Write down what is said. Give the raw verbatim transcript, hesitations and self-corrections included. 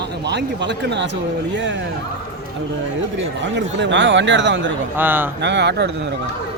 வாங்கி வளர்க்கணும்னு ஆசை வழியே அதோட இது தெரியாது. வாங்குறதுக்குள்ளே நாங்கள் வண்டி எடுத்து தான் வந்திருக்கோம். ஆ. நாங்கள் ஆட்டோ எடுத்து வந்திருக்கோம்.